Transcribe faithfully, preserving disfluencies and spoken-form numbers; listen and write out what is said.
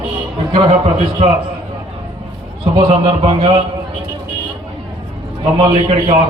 విగ్రహ ప్రతిష్ట శుభ సందర్భంగా మమ్మల్ని ఇక్కడికి.